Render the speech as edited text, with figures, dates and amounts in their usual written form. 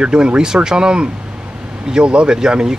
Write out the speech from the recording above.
You're doing research on them, you'll love it. Yeah, I mean, you